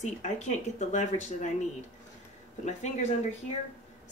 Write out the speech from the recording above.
Seat, I can't get the leverage that I need. Put my fingers under here.